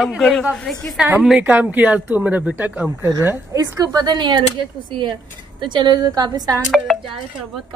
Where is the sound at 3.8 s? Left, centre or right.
Right.